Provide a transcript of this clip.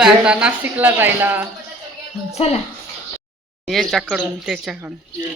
आता नाशिकला जायला. चला. याच्याकडून त्याच्याकडून.